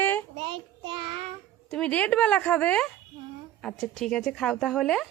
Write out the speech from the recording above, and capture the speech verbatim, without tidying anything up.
তুমি রেড বালা খাবে? আচ্ছা ঠিক আছে, খাও তাহলে।